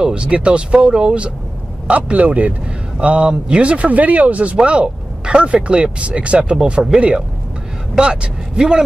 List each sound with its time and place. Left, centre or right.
0.0 s speech: right
3.0 s speech: right